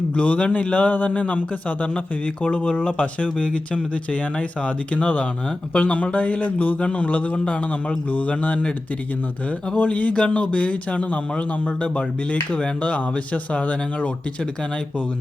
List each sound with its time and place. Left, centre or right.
0.2 s a man's voice: left
9.7 s a man's voice: left
12.8 s a man's voice: left